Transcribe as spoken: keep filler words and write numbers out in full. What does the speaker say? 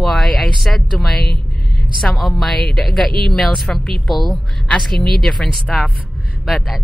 Why I said to my some of my I got emails from people asking me different stuff, but.